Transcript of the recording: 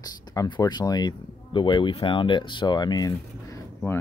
It's unfortunately the way we found it. So, I mean, you want